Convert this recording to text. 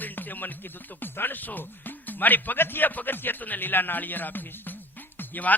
તે મને કીધું તું 300 મારી પગથિયે પગથિયે તને લીલા નાળિયેર આપીશ. એ વાત.